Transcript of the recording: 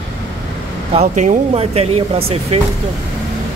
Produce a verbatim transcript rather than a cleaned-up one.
O carro tem um martelinho para ser feito.